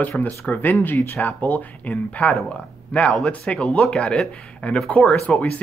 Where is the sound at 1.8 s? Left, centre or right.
Left.